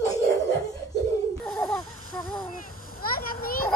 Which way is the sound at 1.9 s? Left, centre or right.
Left.